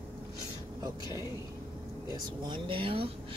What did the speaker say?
Okay, that's one down.